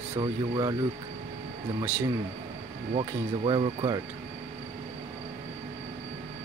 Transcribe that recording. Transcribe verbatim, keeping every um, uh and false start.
So you will look, the machine working is very quiet.